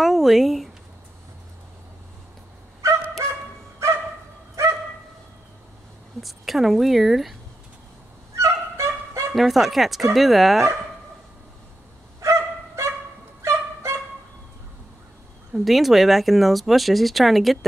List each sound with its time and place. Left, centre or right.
0.0 s a sound: centre
2.8 s dog: right
6.2 s speech: centre
8.4 s dog: right
9.3 s speech: centre
12.2 s dog: right
13.4 s music: right
15.5 s speech: centre